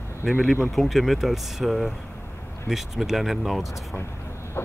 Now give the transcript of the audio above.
Nehmen wir lieber einen Punkt hier mit, als nicht mit leeren Händen nach Hause zu fahren.